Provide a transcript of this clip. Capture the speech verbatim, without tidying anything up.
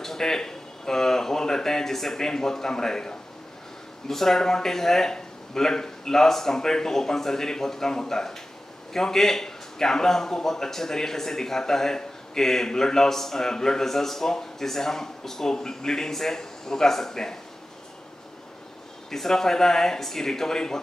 छोटे होल रहते हैं जिससे पेन बहुत कम रहेगा। दूसरा एडवांटेज है blood loss compare to open surgery बहुत कम होता है, क्योंकि कैमरा हमको बहुत अच्छे तरीके से दिखाता है कि blood loss blood vessels को, जिससे हम उसको ब्लीडिंग से रुका सकते हैं। तीसरा फ़ायदा है इसकी रिकवरी बहुत।